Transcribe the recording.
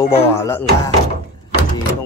Bò lợn gà thì không.